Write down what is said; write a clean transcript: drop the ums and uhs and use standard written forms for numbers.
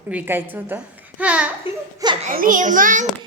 विकायचं होतं. हा, आणि मग.